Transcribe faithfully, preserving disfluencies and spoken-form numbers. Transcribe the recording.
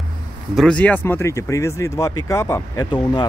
Друзья, смотрите, привезли два пикапа. Это у нас